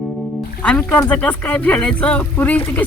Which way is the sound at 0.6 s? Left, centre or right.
Left.